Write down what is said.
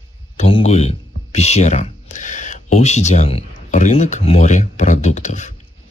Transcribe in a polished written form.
동굴, пещера. 어시장, рынок морепродуктов.